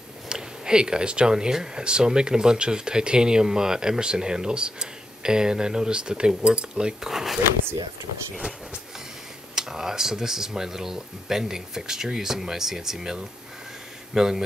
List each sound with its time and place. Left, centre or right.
0.3 s speech: centre
7.1 s speech: centre
9.6 s speech: centre